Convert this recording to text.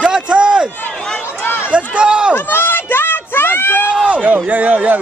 Dante! Let's go! Come on, Dante! Let's go! Yo, yo, yo, yo.